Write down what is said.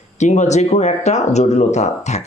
কিংবা যে কোনো একটা জটিলতা থাকে।